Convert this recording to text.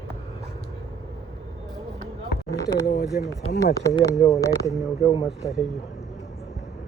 મિત્રો, તો હજી અમે ફાર્મમાં જ છે. આમ જોવો, લાઇટિંગ ને એવું કેવું મસ્ત થઈ ગયું.